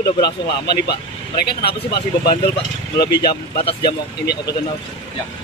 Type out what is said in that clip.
Udah berlangsung lama nih Pak. Mereka kenapa sih masih membandel Pak, melebihi batas jam ini operasional? Ya.